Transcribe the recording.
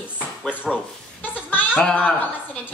We're through. This is my own fault for listening to